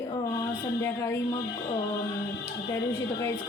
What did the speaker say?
संध्याकाळी मग त्या दिवशी तर काहीच.